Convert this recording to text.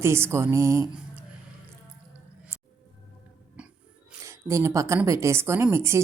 తీసుకొని దీన్ని పక్కన పెట్టేసుకొని మిక్సీ.